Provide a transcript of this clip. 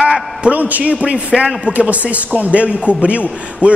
Prontinho para o inferno, porque você escondeu, encobriu. O